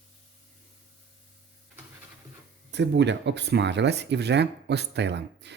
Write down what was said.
Цибуля обсмажилась і вже остила.